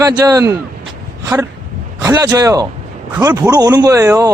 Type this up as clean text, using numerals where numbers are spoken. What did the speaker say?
완전 갈라져요. 그걸 보러 오는 거예요.